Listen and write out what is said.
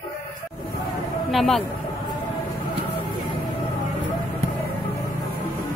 नमक।